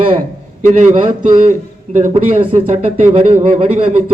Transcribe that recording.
இதை வகுத்து இந்த குடியரசு சட்டத்தை வடிவமைத்து.